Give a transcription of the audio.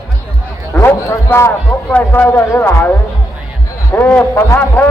ลงช้าๆ ตกไกลๆ ได้หลายๆ เทพประทานพ